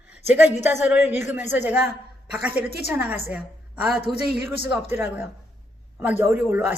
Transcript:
제가 유다서를 읽으면서 제가 바깥으로 뛰쳐나갔어요. 아, 도저히 읽을 수가 없더라고요. 막 열이 올라왔어요.